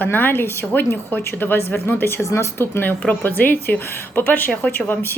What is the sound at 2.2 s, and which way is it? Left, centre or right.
Speech, left.